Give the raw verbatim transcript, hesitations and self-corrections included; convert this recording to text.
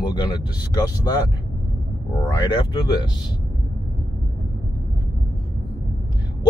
We're gonna discuss that right after this.